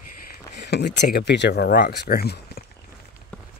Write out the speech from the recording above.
We take a picture of a rock scramble.